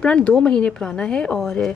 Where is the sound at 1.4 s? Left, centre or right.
Centre.